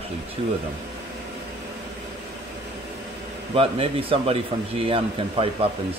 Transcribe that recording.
Actually, two of them. But maybe somebody from GM can pipe up and